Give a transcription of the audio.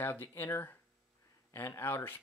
Have the inner and outer.